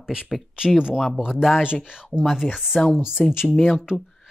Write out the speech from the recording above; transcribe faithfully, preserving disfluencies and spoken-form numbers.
Perspectiva, uma abordagem, uma versão, um sentimento.